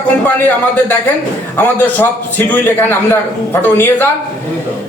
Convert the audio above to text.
Company আমাদের দেখেন, আমাদের সব শিডিউল এখানে আমরা ফটো নিয়ে যান।